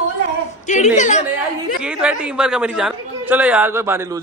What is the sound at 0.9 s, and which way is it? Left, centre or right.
Speech, left.